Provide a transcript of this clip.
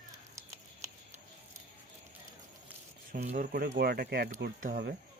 সুন্দর করে গোড়াটাকে অ্যাড করতে হবে।